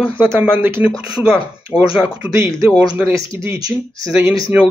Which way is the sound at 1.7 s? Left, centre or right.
Centre.